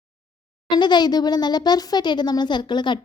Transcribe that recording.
കണ്ടതാ ഇതുപോലെ നല്ല പെർഫെക്റ്റ് ആയിട്ട് നമ്മൾ സർക്കിൾ കട്ട്.